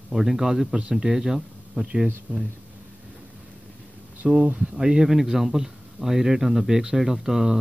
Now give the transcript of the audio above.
Holding cost is percentage of purchase price. So I have an example. I read on the back side of the